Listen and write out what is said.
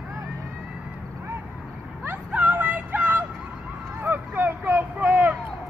Let's go, Angel! Let's go, go first!